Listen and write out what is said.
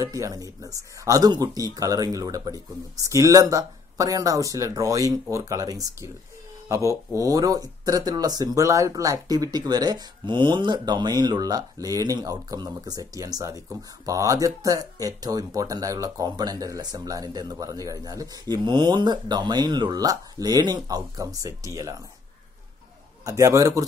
ആണ് നീറ്റ്നെസ്. അതും കുട്ടി കളറിങ്ങിലൂടെ പഠിക്കുന്നു. സ്കില്ലെന്താ പറയേണ്ട ആവശ്യമില്ല, drawing or colouring skill. അപ്പോൾ ഓരോ ഇത്തരത്തിലുള്ള സിമ്പിളായിട്ടുള്ള ആക്ടിവിറ്റിക്ക് വരെ മൂന്ന് ഡൊമൈനിലുള്ള ലേണിംഗ് ഔട്ട്കം നമുക്ക് സെറ്റ് ചെയ്യാൻ സാധിക്കും. അപ്പോൾ ആദ്യത്തെ ഏറ്റവും ഇമ്പോർട്ടന്റ് ആയുള്ള കോമ്പണന്റ് ലെസൺ പ്ലാനിന്റെ എന്ന് പറഞ്ഞു കഴിഞ്ഞാൽ ഈ മൂന്ന് ഡൊമൈനിലുള്ള learning outcome set ചെയ്യലാണ്. അധ്യാപകരെ കുറിച്ച്.